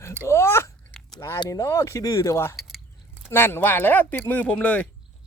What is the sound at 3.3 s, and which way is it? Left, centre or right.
Speech, left.